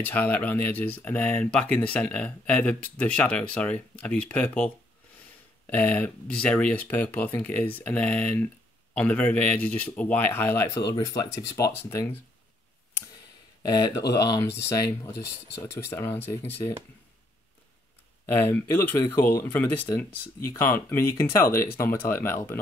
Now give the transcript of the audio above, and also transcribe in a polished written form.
Highlight around the edges, and then back in the center, the shadow, sorry, I've used purple, Xereus purple, I think it is, and then on the very, very edges, just a white highlight for little reflective spots and things. The other arm's the same. I'll just sort of twist that around so you can see it. It looks really cool, and from a distance, you can't, I mean, you can tell that it's non-metallic metal, but